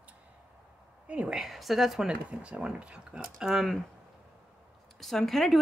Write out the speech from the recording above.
Anyway, so that's one of the things I wanted to talk about. So I'm kind of doing